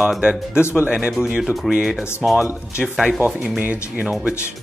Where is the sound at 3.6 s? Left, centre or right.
Right.